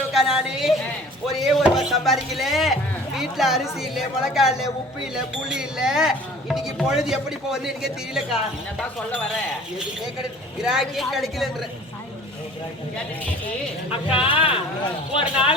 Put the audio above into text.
நானு ஒரே ஒரு ரூபாய் சம்பாதிக்கல. வீட்டுல அரிசி இல்ல, மிளகா இல்ல, உப்பு இல்ல, புளி இல்ல. இன்னைக்கு பொழுது எப்படி போகுதுன்னு எனக்கே தெரியலக்கா. என்னதான் சொல்ல வர? எதுவுமே கிராக்கியே கிடைக்கலன்ற. அக்கா, ஒரு நாள்.